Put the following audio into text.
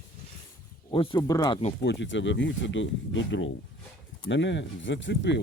Ось обратно хочеться вернутися до дров. Мене зацепило.